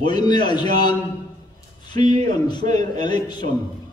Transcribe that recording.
Vawiin hian free and fair election.